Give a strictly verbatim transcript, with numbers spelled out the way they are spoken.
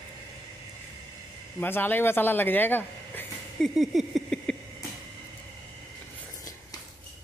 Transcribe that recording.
मसाला ही मसाला लग जाएगा।